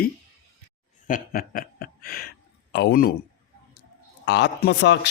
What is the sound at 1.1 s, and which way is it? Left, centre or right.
Speech, left.